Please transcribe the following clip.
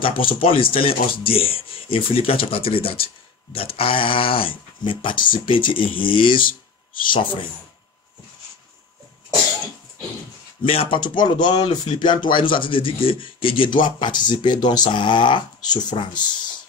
Apostle Paul is telling us there in Philippians chapter 3 that I may participate in his suffering. Mais Apôtre Paul, dans le Philippiens 3, il nous a dit que je dois participer dans sa souffrance.